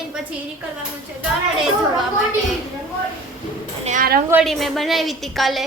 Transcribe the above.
પછી નીકળવાનું છે ગામડે જવા માટે. અને આ રંગોળી મેં બનાવી હતી કાલે.